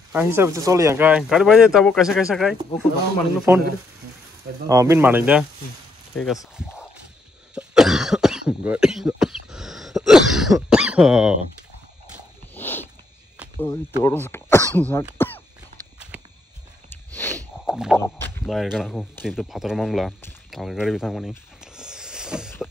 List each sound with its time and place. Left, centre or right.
0.1 s speech: centre
4.6 s speech: centre
7.5 s cough: centre
12.5 s a sound: centre
14.0 s speech: centre
16.9 s sniff: centre
17.3 s snort: centre
17.9 s speech: centre